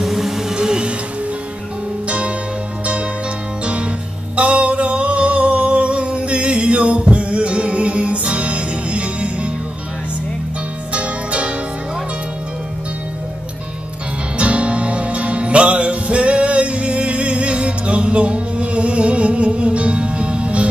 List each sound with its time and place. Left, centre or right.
0.0 s a sound: centre
0.5 s a sound: right
2.0 s music: right
3.6 s music: right
10.9 s music: right
14.4 s music: right